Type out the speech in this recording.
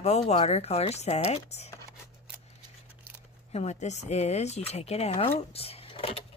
Watercolor set. And what this is, you take it out.